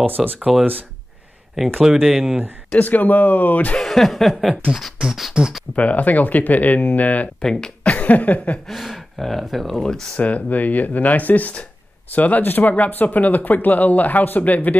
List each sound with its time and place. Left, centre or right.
0.0 s speech: right
1.8 s speech: centre
2.7 s speech: left
3.8 s chuckle: centre
5.0 s speech: centre
5.8 s speech: left
7.4 s speech: centre
7.8 s a sound: left
8.6 s speech: centre
9.8 s speech: centre
10.1 s speech: left